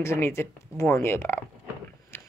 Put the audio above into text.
I need to warn you about.